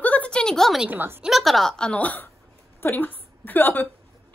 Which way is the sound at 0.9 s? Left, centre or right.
Right.